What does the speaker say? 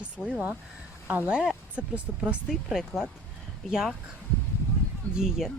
Щаслива, але це просто простий приклад, як діє.